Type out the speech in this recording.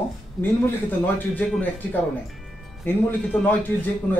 নিম্নলিখিত 9টির যে কোনো একটি কারণে, নিম্নলিখিত 9টির যে কোনো।